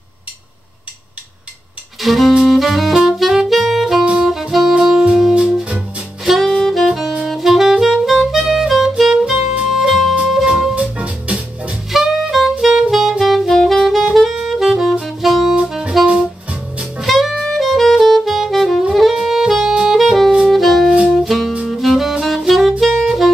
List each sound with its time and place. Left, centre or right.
2.0 s saxophone: centre
6.2 s saxophone: centre
9.7 s music: centre
10.8 s music: centre
11.9 s saxophone: centre
16.1 s saxophone: centre
17.0 s saxophone: centre
20.4 s music: centre
22.4 s saxophone: centre